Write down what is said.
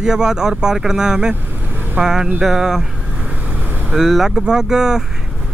गाजियाबाद और पार करना है हमें एंड लगभग।